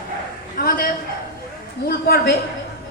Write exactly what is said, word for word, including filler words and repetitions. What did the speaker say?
আমাদের মূল পর্বে।